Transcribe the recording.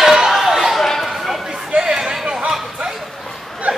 Don't be scared, ain't no hot potato.